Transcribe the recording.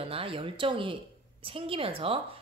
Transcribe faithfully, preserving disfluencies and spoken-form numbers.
열정이 생기면서.